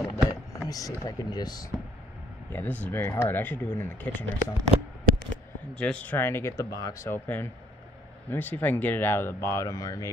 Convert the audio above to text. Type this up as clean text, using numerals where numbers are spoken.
Little bit. Let me see if I can just... Yeah, this is very hard. I should do it in the kitchen or something. Just trying to get the box open. Let me see if I can get it out of the bottom, or maybe.